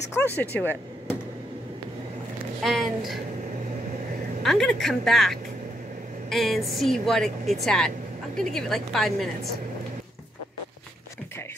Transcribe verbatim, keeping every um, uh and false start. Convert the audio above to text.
Closer to it. And I'm gonna come back and see what it, it's at. I'm gonna give it like five minutes. Okay.